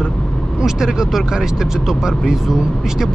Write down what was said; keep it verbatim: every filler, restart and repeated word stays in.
Un ștergător care șterge tot parbrizul, niște.